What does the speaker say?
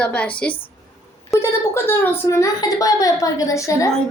Habersiz. Bu da bu kadar olsun ana. Hadi bay bay yap arkadaşlara. Bay.